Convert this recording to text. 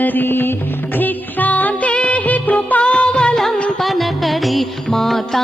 ಭಿಕ್ಷಾಂ ದೇಹಿ ಕೃಪಾವಲಂಬನಕರಿ ಮಾತಾ.